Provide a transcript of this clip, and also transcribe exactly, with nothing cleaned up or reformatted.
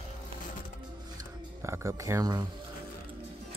Backup camera.